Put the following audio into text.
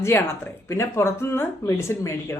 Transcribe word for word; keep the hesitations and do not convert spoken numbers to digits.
അത്രേ. പിന്നെ പുറത്തുനിന്ന് മെഡിസിൻ മേടിക്കണം.